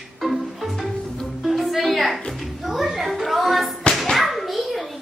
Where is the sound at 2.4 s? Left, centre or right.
Centre.